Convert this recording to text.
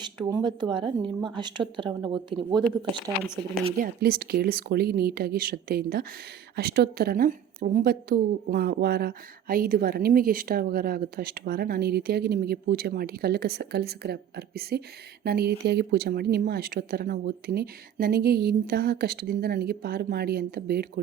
ಇಷ್ಟು 9 ವಾರ ನಿಮ್ಮ ಅಷ್ಟೋತ್ತರವನ್ನು ಓದ್ತೀನಿ. ಓದೋದು ಕಷ್ಟ ಅನಿಸಿದ್ರೆ ನಿಮಗೆ ಅಟ್ಲೀಸ್ಟ್ ಕೇಳಿಸ್ಕೊಳ್ಳಿ ನೀಟಾಗಿ ಶ್ರದ್ಧೆಯಿಂದ. ಅಷ್ಟೋತ್ತರನ 9 ವಾರ, 5 ವಾರ, ನಿಮಗೆ ಎಷ್ಟು ವಾರ ಆಗುತ್ತೋ ಅಷ್ಟು ವಾರ ನಾನು ಈ ರೀತಿಯಾಗಿ ನಿಮಗೆ ಪೂಜೆ ಮಾಡಿ ಕಲಸಕ್ಕರೆ ಅರ್ಪಿಸಿ ನಾನು ಈ ರೀತಿಯಾಗಿ ಪೂಜೆ ಮಾಡಿ ನಿಮ್ಮ ಅಷ್ಟೋತ್ತರನ ಓದ್ತೀನಿ. ನನಗೆ ಇಂತಹ ಕಷ್ಟದಿಂದ ನನಗೆ ಪಾರು ಮಾಡಿ ಅಂತ ಬೇಡ್ಕೊಳ್ಳಿ.